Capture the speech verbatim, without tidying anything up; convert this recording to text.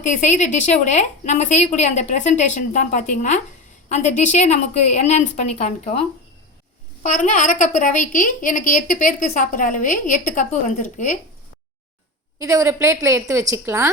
செய்கிற டிஷ்ஷை விட நம்ம செய்யக்கூடிய அந்த ப்ரெசன்டேஷன் தான் பார்த்திங்கன்னா அந்த டிஷ்ஷே நமக்கு என்ஹான்ஸ் பண்ணி காமிக்கும். பாருங்கள், அரை கப்பு ரவைக்கு எனக்கு எட்டு பேருக்கு சாப்பிட்ற அளவு எட்டு கப்பு வந்திருக்கு. இதை ஒரு பிளேட்டில் எடுத்து வச்சுக்கலாம்.